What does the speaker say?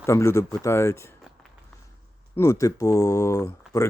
Там люди питають, ну, типу, про